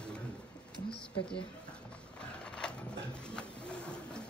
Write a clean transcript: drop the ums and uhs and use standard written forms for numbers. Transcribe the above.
Господи.